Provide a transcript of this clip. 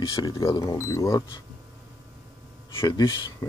ისრით გადმოვდივართ. შედის.